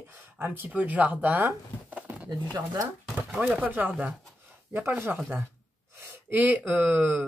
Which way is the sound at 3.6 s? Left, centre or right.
Right.